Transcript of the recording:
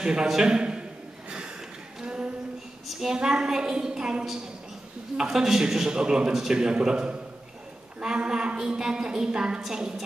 Śpiewacie? Śpiewamy i tańczymy. A kto dzisiaj przyszedł oglądać ciebie akurat? Mama i tata i babcia i